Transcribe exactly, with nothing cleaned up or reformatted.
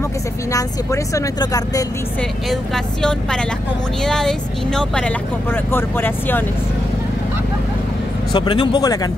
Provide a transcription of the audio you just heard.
Que se financie, por eso nuestro cartel dice educación para las comunidades y no para las corporaciones. Sorprendió un poco la cantidad.